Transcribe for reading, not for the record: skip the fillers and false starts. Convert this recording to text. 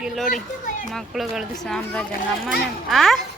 ಇಲ್ಲಿ ನೋಡಿ, ಮಕ್ಕಳುಗಳದ್ದು ಸಾಮ್ರಾಜ್ಯ ನಮ್ಮನೆ. ಆ.